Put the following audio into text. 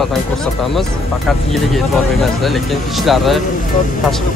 Ko'rsatamiz. Faqat yiliga e'tibor bermaysizlar, lekin ishlari tashqi.